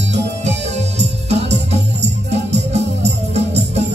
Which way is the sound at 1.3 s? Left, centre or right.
Right.